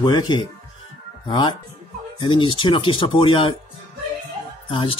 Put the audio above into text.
Working. All right, and then you just turn off desktop audio. Just